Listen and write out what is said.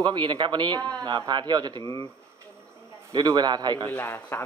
คำอีนะครับวันนี้พาเที่ยวจนถึง เดี๋ยวดูเวลาไทยก่อน เวลา